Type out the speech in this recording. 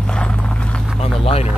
On the liner.